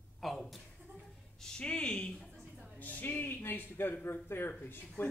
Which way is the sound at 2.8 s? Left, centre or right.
Left.